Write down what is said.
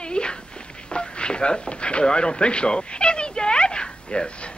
She hurt? I don't think so. Is he dead? Yes.